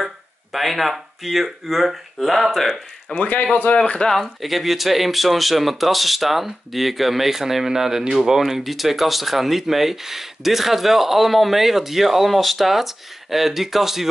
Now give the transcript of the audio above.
Bijna 4 uur later. En moet je kijken wat we hebben gedaan. Ik heb hier twee eenpersoons matrassen staan. Die ik mee ga nemen naar de nieuwe woning. Die twee kasten gaan niet mee. Dit gaat wel allemaal mee, wat hier allemaal staat. Die kast die